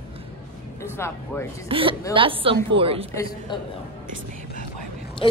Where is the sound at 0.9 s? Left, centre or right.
Centre.